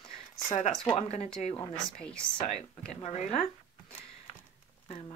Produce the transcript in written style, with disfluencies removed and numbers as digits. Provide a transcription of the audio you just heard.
So that's what I'm going to do on this piece. So I get my ruler and my